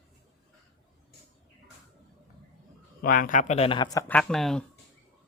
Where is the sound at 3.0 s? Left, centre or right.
Left; by 4.7 s centre.